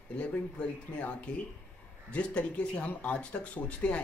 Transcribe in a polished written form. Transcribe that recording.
11th 12th में आके जिस तरीके से हम आज तक सोचते आए।